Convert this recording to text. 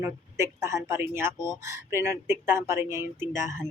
Pinotektahan pa rin niya ako, pinotektahan pa rin niya yung tindahan.